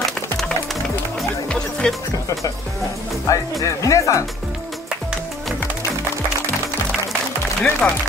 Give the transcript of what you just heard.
はい、峰さん。峰さん。